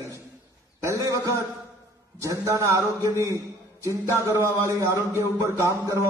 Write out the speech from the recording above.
પહેલી વખત જનતાના આરોગ્યની ચિંતા કરવા વાળી, આરોગ્ય ઉપર કામ કરવા.